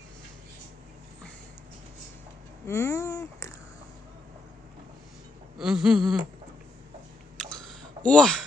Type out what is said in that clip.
О!